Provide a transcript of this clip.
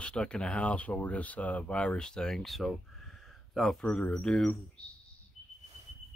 Stuck in the house over this virus thing. So without further ado,